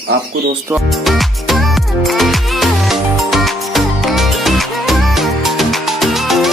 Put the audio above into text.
आपको दोस्तों।